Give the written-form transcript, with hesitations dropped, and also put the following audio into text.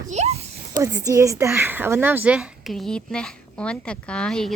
От здесь, да. А вона вже квітне. Вон така. Її.